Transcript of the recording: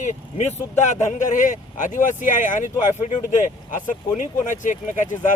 मी सुद्धा धनगर हे आदिवासी आहे आणि तू ॲफिडेविट दे, असं कोणी कोणाची एकमेकाची जात.